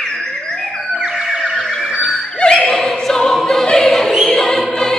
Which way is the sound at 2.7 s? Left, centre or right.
Centre.